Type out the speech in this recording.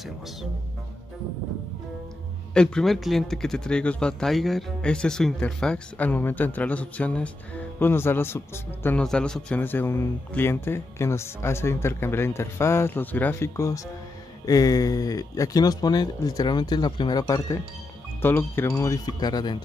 Hacemos. El primer cliente que te traigo es Bad Tiger. Esta es su interfaz. Al momento de entrar a las opciones, pues nos da las opciones de un cliente que nos hace intercambiar la interfaz, los gráficos. Aquí nos pone literalmente en la primera parte todo lo que queremos modificar adentro.